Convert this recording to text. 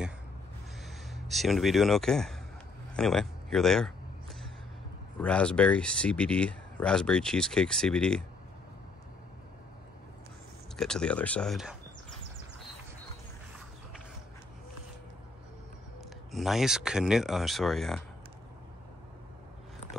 Seem to be doing okay. Anyway, here they are. Raspberry CBD, raspberry cheesecake CBD. Let's get to the other side. Nice canoe. Oh, sorry, yeah. But